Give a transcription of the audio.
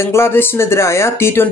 ബംഗ്ലാദേശിനെതിരായ T20.